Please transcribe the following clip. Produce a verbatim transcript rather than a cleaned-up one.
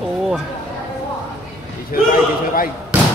អូ ជើវាយជើវាយ។